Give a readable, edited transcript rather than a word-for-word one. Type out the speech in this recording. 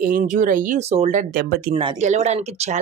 Injure అయ్యి shoulder దెబ్బతిన్నది. గెలవడానికి చాలా.